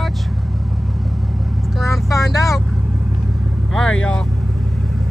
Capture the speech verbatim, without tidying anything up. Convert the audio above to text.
Let's go around and find out. All right, y'all.